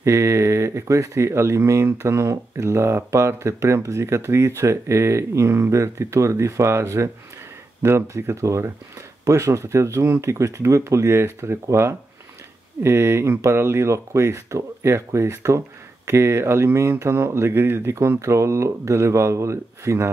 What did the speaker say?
E questi alimentano la parte preamplificatrice e invertitore di fase dell'amplificatore. Poi sono stati aggiunti questi due poliestere qua, e in parallelo a questo e a questo, che alimentano le griglie di controllo delle valvole finali.